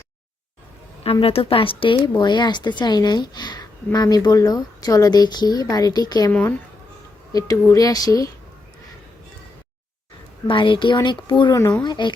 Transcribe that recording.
আমরা তো পাঁচটে বয়ে আসতে চাই নাই। মামি বলল, চলো দেখি বাড়িটি কেমন, একটু ঘুরে আসি। বাড়িটি অনেক পুরনো।